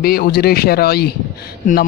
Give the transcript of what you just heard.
बेउज़्र शरई।